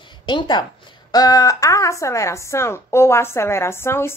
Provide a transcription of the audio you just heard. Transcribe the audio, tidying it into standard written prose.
Então, a aceleração ou aceleração.